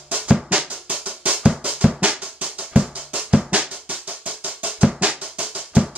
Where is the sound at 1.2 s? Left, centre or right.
Right.